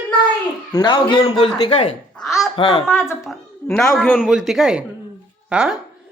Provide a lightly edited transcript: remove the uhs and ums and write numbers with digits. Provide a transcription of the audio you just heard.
नाही. नाव घेऊन बोलते काय? आता माझं पण. नाव घेऊन बोलते काय? हा.